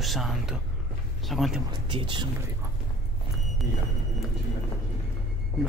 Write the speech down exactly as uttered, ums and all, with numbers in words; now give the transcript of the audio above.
Santo, sa quante malattie ci sono per qua.